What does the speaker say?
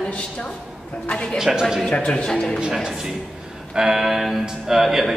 Tannishtha. I think Chatterjee. Chatterjee. Chatterjee. And yeah, they